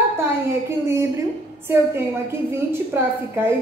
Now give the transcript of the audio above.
Está em equilíbrio, se eu tenho aqui 20, para ficar